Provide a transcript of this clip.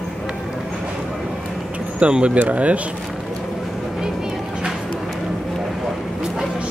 Что ты там выбираешь?